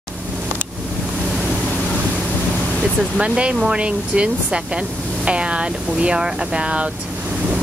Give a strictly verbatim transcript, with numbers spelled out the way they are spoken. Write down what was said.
This is Monday morning, June second, and we are about